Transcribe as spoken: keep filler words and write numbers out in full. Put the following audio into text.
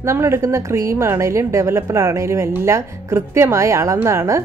നമ്മളെടുക്കുന്ന cream ആണേലും developer ആണേലും എല്ലാം കൃത്യമായി അളന്നാണ്.